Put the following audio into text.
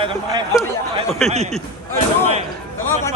ทำไม ไปทำไม แต่ว่าวัน